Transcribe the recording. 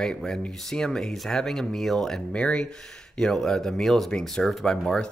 Right? And you see him, he's having a meal, and Mary, the meal is being served by Martha.